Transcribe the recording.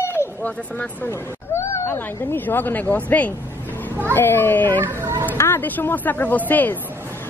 Não gosto dessa maçã, não. Olha lá, ainda me joga o negócio. Vem. Ah, deixa eu mostrar pra vocês.